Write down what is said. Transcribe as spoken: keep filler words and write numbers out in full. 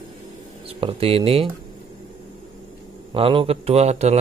Seperti ini. Lalu kedua adalah